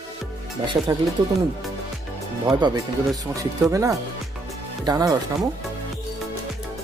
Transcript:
বাসা থাকলে তো তুমি ভয় পাবে, কিন্তু এটা তোমাকে শিখতে হবে না। এটা আনারস নামো।